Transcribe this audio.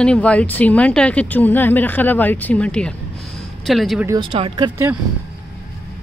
नहीं white cement है कि चूना है, मेरा ख्याल है वाइट सीमेंट ही है। चलें जी, वीडियो स्टार्ट करते हैं।